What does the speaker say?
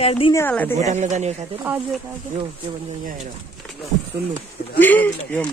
दिनेवाला थियो। भोट हाल्न जाने हो साथीहरू? हजुर हजुर। यो के भन्छ यहाँ हेर, सुन्नु यो।